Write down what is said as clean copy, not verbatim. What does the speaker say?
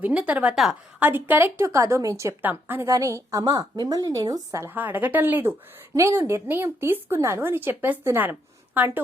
విన్న తర్వాత అది కరెక్టో కాదో మేం చెప్తాం అనగానే, అమ్మా మిమ్మల్ని నేను సలహా అడగటం లేదు, నేను నిర్ణయం తీసుకున్నాను అని చెప్పేస్తున్నాను అంటూ.